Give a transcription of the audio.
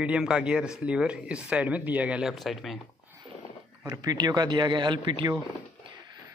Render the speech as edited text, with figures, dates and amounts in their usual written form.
Medium का gear lever इस side में दिया गया, लेफ्ट साइड में। और पीटीओ का दिया गया LPTO।